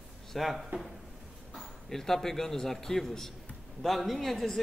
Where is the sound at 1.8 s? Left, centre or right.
Centre.